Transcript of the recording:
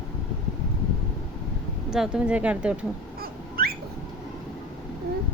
যাও তুমি যে গাড়িতে ওঠো।